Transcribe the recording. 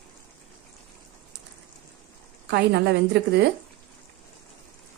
காய் நல்லா வெந்திருக்குது.